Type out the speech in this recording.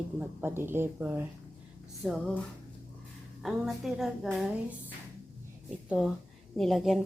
Magpa-deliver. So, ang natira guys, ito, nilagyan.